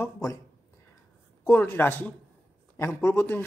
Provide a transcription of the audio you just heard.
বলে। কোনটি রাশি? এখন পরিবর্তনশীল।